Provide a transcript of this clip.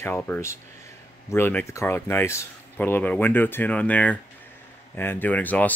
Calipers. Really make the car look nice. Put a little bit of window tint on there and do an exhaust.